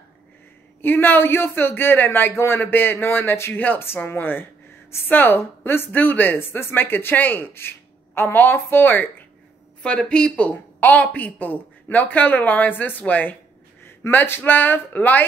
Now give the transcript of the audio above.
You know, you'll feel good at night going to bed knowing that you helped someone. So, let's do this. Let's make a change. I'm all for it. For the people. All people. No color lines this way. Much love. Like.